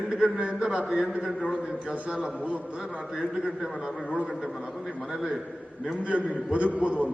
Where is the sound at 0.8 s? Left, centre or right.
Centre.